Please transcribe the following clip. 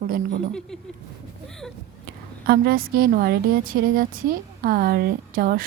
প্লেনগুলো। আমরা আজকে নুয়ারা এলিয়া ছেড়ে যাচ্ছি, আর যাওয়ার।